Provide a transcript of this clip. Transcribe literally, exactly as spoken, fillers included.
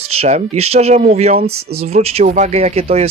Mistrzem. I szczerze mówiąc, zwróćcie uwagę, jakie to jest.